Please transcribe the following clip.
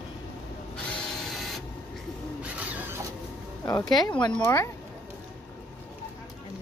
Okay, one more.